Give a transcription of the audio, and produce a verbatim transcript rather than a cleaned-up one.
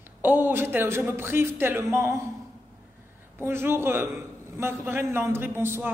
Oh, je, je me prive tellement. Bonjour, euh, Marraine Landry, bonsoir.